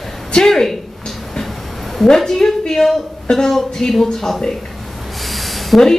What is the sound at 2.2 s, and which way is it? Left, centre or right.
A woman's voice, centre.